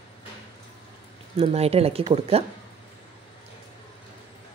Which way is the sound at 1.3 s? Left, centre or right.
Right.